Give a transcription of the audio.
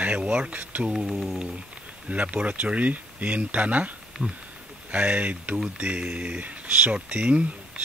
I work to laboratory in Tana. I do the sorting.